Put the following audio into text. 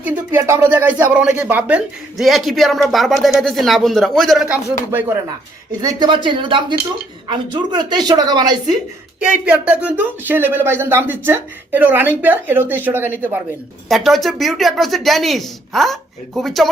কিন্তু পেয়ারটা আমরা দেখাইছি, আবার অনেকেই ভাববেন যে একই পেয়ার আমরা বারবার দেখাইতেছি। না বন্ধুরা, ওই ধরনের কাম শফিক ভাই করে না। এই যে দেখতে পাচ্ছেন, এটার দাম কিন্তু আমি জোর করে 2300 টাকা বানাইছি। এই পেয়ারটা কিন্তু সেই লেভেলে ভাইজান দাম দিচ্ছে। এটাও রানিং পেয়ার, এটাও 2300 টাকা নিতে পারবেন। একটা হচ্ছে বিউটি, একটা হচ্ছে ড্যানিশ। হ্যাঁ, খুবই চমৎকার।